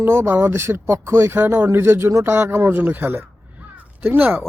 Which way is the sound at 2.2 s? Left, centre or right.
Right.